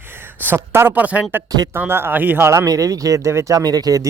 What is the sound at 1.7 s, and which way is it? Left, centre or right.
Speech, right.